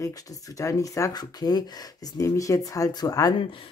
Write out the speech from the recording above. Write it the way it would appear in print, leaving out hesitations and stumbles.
Dass du da nicht sagst, okay, das nehme ich jetzt halt so an.